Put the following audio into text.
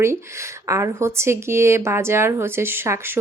আর হচ্ছে গিয়ে বাজার হচ্ছে শাক।